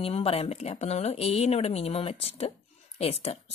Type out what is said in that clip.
Minimum പറയാൻ പറ്റില്ല. അപ്പം നമ്മൾ എനെ ഇവിടെ മിനിമം വെച്ചിട്ട് എ സ്റ്റാർ.